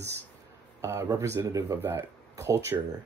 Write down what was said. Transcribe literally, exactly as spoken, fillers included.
Uh, representative of that culture.